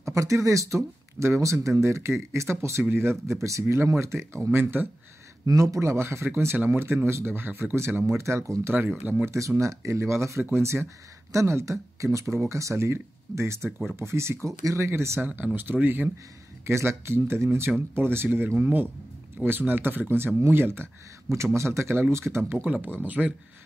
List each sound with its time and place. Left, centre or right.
0.0 s speech: right
3.6 s speech: right
4.5 s speech: right
5.5 s speech: right
14.6 s speech: right
14.9 s speech: right
15.5 s speech: right
16.6 s speech: right
22.5 s speech: right